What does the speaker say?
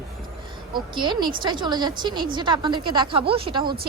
ওকে, নেক্সটটাই চলে যাচ্ছি। নেক্সট যেটা আপনাদেরকে দেখাবো সেটা হচ্ছে